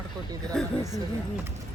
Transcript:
ಮಾಡ್ಕೊಟ್ಟಿದ್ದೀರಾ ನನ್ನ ಹೆಸರು.